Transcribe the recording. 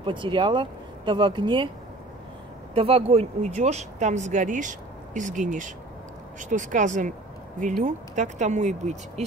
Потеряла, да в огне, да в огонь уйдешь, там сгоришь и сгинешь. Что сказом велю, так тому и быть. И